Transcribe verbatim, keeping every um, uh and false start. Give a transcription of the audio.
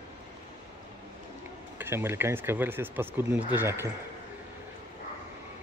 Jakaś amerykańska wersja z paskudnym zderzakiem.